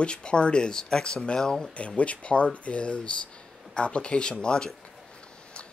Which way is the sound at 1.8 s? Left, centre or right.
Left.